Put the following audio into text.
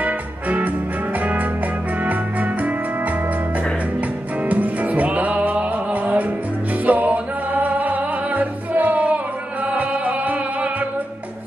Sonar, sonar, sonar.